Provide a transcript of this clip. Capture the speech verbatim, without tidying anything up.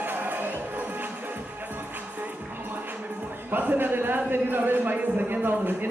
Pasen adelante de una vez, vayan siguiendo donde se tienen.